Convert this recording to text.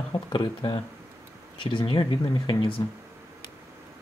Открытая. Через нее видно механизм.